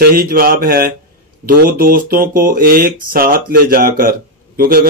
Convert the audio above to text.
सही जवाब है दो दोस्तों को एक साथ ले जाकर, क्योंकि अगर।